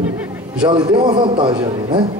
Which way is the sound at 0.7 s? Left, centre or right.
Centre.